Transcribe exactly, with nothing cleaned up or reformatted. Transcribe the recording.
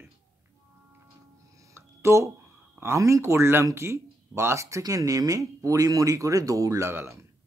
তো আমি করলাম কি, বাস থেকে নেমে পড়িমড়ি করে দৌড় লাগালাম।